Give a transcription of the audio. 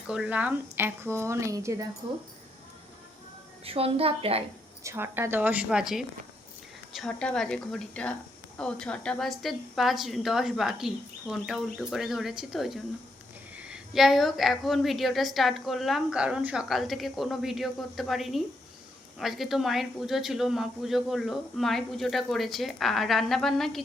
করলাম। এখন এই যে দেখো সন্ধ্যা প্রায় 6টা 10 বাজে, 6টা বাজে ঘড়িটা, ও 6টা বাজতে 5:10 বাকি, ফোনটা উল্টো করে ধরেছি তো ওই জন্য। যাই হোক, এখন ভিডিওটা স্টার্ট করলাম, কারণ সকাল থেকে কোনো ভিডিও করতে পারিনি। আজকে তো মায়ের পুজো ছিল, মা পুজো করলো, মাই পুজোটা করেছে। আর রান্না বান্না।